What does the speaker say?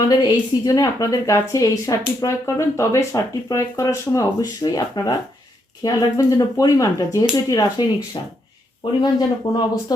আমাদের এই সিজনে আপনাদের গাছে এই সারটি প্রয়োগ করবেন। তবে সারটি প্রয়োগ করার সময় অবশ্যই আপনারা খেয়াল রাখবেন যেন পরিমাণটা, যেহেতু এটি রাসায়নিক সার, পরিমাণ যেন কোনো অবস্থা।